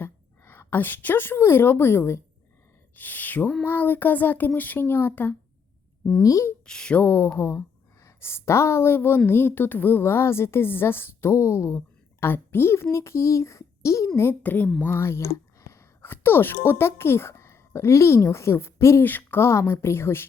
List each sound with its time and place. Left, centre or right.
0.0 s a woman's voice: left
2.9 s speech: left
6.2 s speech: left
6.7 s speech: centre
6.9 s speech: left
7.3 s a woman's voice: left
11.3 s speech: left
12.2 s speech: left
14.4 s speech: left
14.9 s speech: left
19.0 s speech: left
19.4 s speech: left